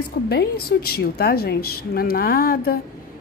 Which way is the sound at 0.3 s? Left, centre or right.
Left.